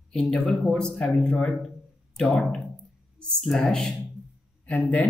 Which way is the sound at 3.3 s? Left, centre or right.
Centre.